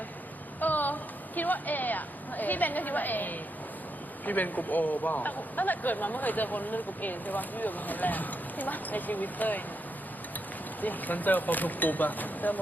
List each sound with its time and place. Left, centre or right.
0.6 s a sound: left
1.4 s a man's voice: left
10.8 s a man's voice: left